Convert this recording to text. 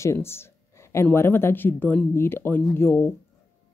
And whatever that you don't need on your